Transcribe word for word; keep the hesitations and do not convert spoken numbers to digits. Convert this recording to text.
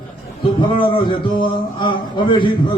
તું ફલાણાનો છે, તો આ અમેઠી.